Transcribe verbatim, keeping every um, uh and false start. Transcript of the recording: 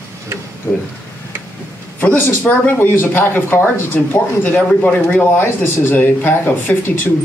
Good. For this experiment, we use a pack of cards. It's important that everybody realize this is a pack of fifty-two.